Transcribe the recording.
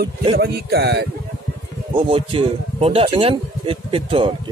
Dia tak bagi kad. Oh, voucher. Produk dengan petrol.